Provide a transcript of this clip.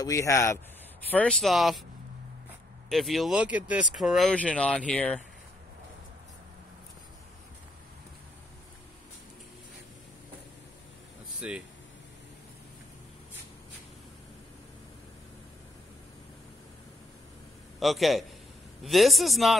We have. First off, if you look at this corrosion on here, let's see. Okay, this is not